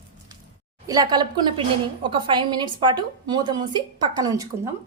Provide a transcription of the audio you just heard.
ఇలా కలుపుకున్న పిండిని ఒక 5 మినిట్స్ పాటు మూత మూసి పక్కన ఉంచుకుందాం.